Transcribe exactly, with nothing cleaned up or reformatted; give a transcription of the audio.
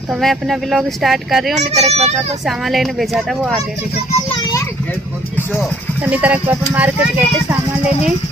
तो मैं अपना व्लॉग स्टार्ट कर रही हूँ। नितरक पापा को सामान लेने भेजा था, वो आ गए देखो। तो नितरक पापा मार्केट गए थे सामान लेने।